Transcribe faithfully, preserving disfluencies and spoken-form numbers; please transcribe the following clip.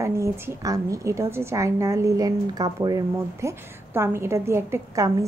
নিয়েছি আমি, এটা হচ্ছে চায়না লিলেন কাপড়ের মধ্যে। তো আমি এটা দিয়ে একটা কামিজ।